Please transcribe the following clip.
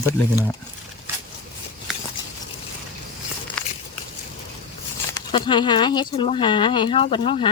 เบิดเลยพี่น้อง เพิ่นให้หาเฮ็ด เพิ่นบ่หาให้เฮา บัดเฮาหา